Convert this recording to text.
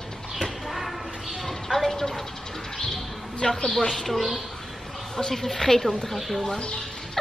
Alleen nog zachte borstel. Was even vergeten om te gaan filmen.